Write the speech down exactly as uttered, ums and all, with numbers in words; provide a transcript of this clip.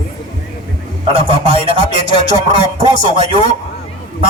ลำดับต่อไปนะครับเรียนเชิญชมรมผู้สูงอายุ